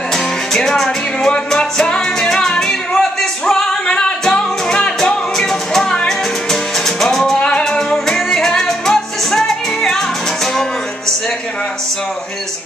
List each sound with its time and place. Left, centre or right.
0.1 s music: centre